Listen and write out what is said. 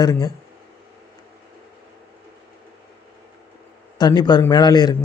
கிணறுங்க. தண்ணி பாருங்கள் மேலாலே இருக்குங்க.